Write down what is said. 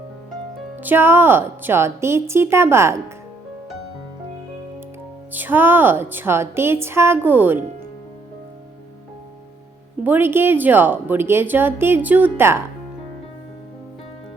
চ, চতে চিতাবাঘ। ছ, ছতে ছাগল। বর্গের জ, বর্গের জতে জুতা।